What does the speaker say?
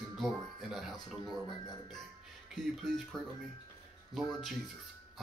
And glory in the house of the Lord right now today. Can you please pray with me? Lord Jesus,